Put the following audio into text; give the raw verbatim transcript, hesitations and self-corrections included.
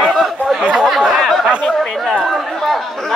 ปล่อยตัวออกมาแล้ว ไปไม่เป็นอ่ะ